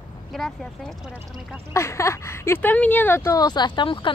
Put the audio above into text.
Gracias, por hacerme caso. Y están viniendo todos, están buscando.